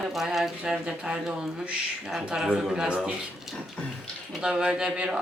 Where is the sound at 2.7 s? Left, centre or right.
Centre.